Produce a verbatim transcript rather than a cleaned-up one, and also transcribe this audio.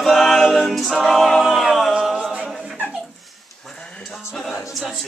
Valentine. My Valentine. My Valentine.